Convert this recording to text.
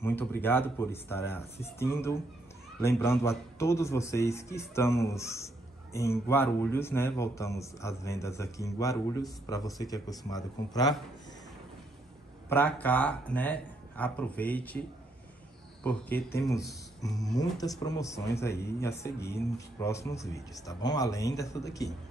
Muito obrigado por estar assistindo. Lembrando a todos vocês que estamos em Guarulhos, né? Voltamos às vendas aqui em Guarulhos. Para você que é acostumado a comprar pra cá, né? Aproveite, porque temos muitas promoções aí a seguir nos próximos vídeos, tá bom? Além dessa daqui.